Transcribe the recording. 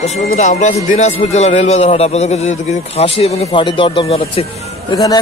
দর্শক বন্ধুরা, আমরা আছি দিনাজপুর জেলার রেলবাজার হাট। আপনাদেরকে যদি কিছু খাসি এবং ফাটির দরদাম জানাচ্ছি। এখানে।